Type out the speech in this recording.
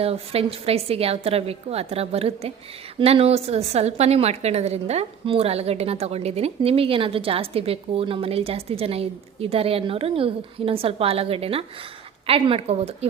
French ಫ್ರೈಸಿಗೆ ಯಾವ ಥರ ಬೇಕು ಆ ಥರ ಬರುತ್ತೆ. ನಾನು ಸ್ವಲ್ಪನೇ ಮಾಡ್ಕೊಳ್ಳೋದ್ರಿಂದ 3 ಆಲೂಗಡ್ಡೆನ ತೊಗೊಂಡಿದ್ದೀನಿ. ನಿಮಗೇನಾದರೂ ಜಾಸ್ತಿ ಬೇಕು, ನಮ್ಮ ಮನೇಲಿ ಜಾಸ್ತಿ ಜನ ಇದ್ದಾರೆ ಅನ್ನೋರು ನೀವು ಇನ್ನೊಂದು ಸ್ವಲ್ಪ ಆಲೂಗಡ್ಡೆನ ಆ್ಯಡ್ ಮಾಡ್ಕೋಬೋದು.